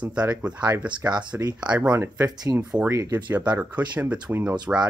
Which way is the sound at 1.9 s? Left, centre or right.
Right.